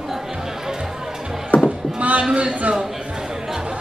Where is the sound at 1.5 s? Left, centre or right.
Left.